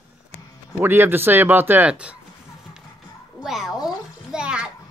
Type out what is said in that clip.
What do you have to say about that? Well, that.